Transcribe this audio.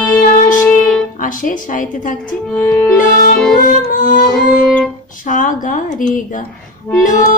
আসে, আসে সাইতে থাকছে, লোভ মোহ সা গা রে গা।